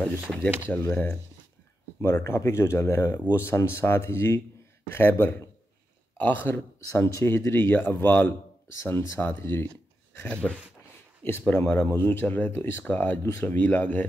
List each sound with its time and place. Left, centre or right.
0.7 s speech: left
10.2 s speech: centre
12.9 s speech: centre